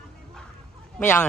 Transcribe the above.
ไม่ยัง